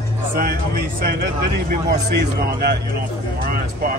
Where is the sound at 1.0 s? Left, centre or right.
Right.